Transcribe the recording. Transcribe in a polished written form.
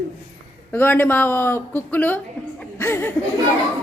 ఇదిగోండి మా కుక్కులు.